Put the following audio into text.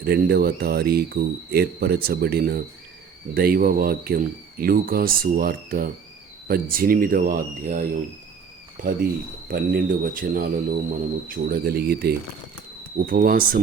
2వ తారీఖు ఏర్పరచబడిన దైవవాక్యం లూకా సువార్త 18వ అధ్యాయం 10-12 వచనాలలో మనము చూడగలిగితే, ఉపవాసం.